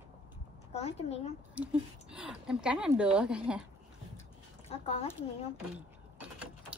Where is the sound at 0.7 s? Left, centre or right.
Left.